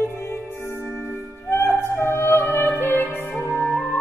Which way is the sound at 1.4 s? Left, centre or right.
Left.